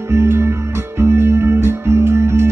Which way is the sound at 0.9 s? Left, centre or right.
Right.